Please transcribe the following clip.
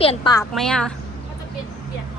ปลี่ยนปากไหมอ่ะ ก็จะเปลี่ยนเปลี่ยน